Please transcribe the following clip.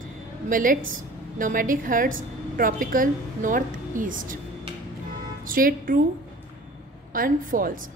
Millets, nomadic herds, tropical, northeast. State true and false.